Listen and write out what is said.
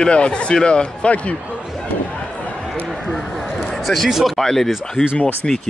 You later. See you later. Thank you. So she's fucking. All right, ladies, who's more sneaky?